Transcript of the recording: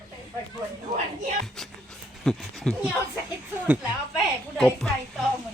ไปปวดหัวเยี่ยว เยี่ยวใส่สุดแล้วเอาไปให้ผู้ใดใส่ต่อเหมือน